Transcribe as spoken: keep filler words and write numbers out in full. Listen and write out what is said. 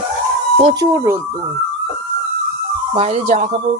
প্রচুর রোদ্দুর, বাইরে জামা কাপড়।